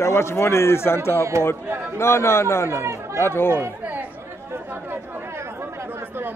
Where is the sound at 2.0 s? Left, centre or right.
Left.